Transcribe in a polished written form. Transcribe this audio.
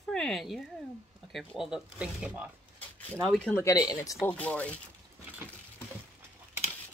Different, yeah. Okay, well, the thing came off. So now we can look at it in its full glory.